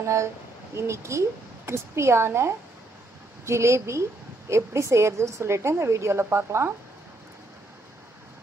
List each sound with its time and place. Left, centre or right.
0.7 s a woman's voice: right